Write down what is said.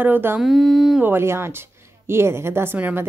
दम वो वाली आँच। ये देखें 10 मिनट में।